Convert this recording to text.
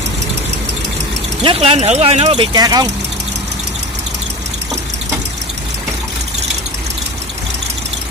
Nhấc lên thử coi nó có bị kẹt không.